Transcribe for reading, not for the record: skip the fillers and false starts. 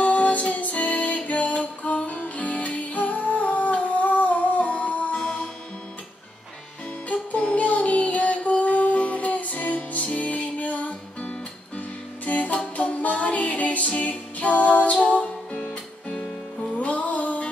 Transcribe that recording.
어진 새벽 공기, 그 풍경이 얼굴에 스치면 뜨겁던 머리를 식혀줘.